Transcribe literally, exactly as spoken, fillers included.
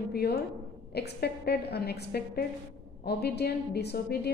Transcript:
Pure, expected, unexpected, obedient, disobedient.